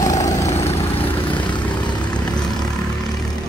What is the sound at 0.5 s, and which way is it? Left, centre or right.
Vehicle, left.